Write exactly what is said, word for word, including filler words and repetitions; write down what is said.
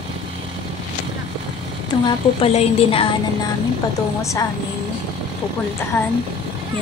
Ito nga po pala yung dinaanan namin patungo sa aming pupuntahan.